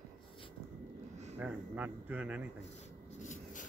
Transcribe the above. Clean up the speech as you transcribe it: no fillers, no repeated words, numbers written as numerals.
There, I'm not doing anything.